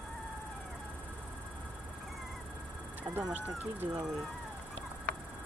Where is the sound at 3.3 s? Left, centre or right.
Right.